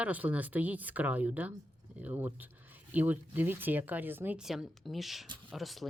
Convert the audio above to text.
Рослина стоїть з краю, да? От. І от дивіться, яка різниця між рослинами.